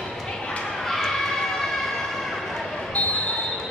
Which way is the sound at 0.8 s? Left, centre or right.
Centre.